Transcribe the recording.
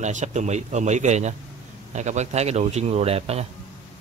Này sắp từ Mỹ, ở Mỹ về nha. Đây, các bác thấy cái đồ zin đồ đẹp đó nha.